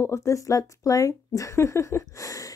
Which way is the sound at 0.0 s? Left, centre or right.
Left.